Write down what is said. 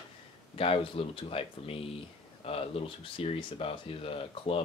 Guy was a little too hyped for me, a little too serious about his club.